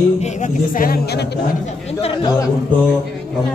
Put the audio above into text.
Izin kami mengatakan untuk.